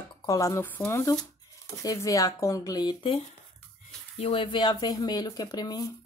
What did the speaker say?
Colar no fundo, EVA com glitter e o EVA vermelho, que é pra mim.